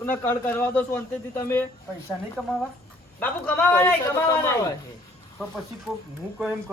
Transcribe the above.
કળ કરવા દો શાંતિથી તમે. પૈસા નહીં કમાવા? બાપુ, કમાવાના. પૈસા તો કમાવાના. કમાવા છે. તો પછી કોક હું કહું એમ.